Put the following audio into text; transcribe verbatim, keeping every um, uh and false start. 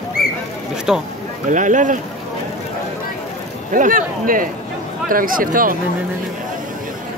Ανοιχτό. Έλα, έλα, έλα. Έλα. Ναι. Τραβήξεις αυτό. Ναι, ναι, ναι, ναι.